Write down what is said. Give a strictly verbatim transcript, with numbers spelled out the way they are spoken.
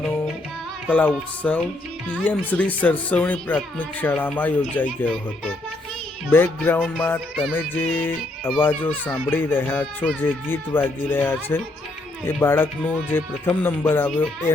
કલા ઉત્સવ પીએમ શ્રી સરસવણી પ્રાથમિક શાળામાં યોજાઈ ગયો હતો. બેકગ્રાઉન્ડમાં તમે જે અવાજો સાંભળી રહ્યા છો, જે ગીત વાગી રહ્યા છે, એ બાળકનું જે પ્રથમ નંબર આવ્યો એ.